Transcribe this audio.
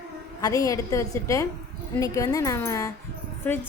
அதையும் எடுத்து வச்சுட்டு இன்றைக்கி வந்து நம்ம ஃப்ரிட்ஜ்.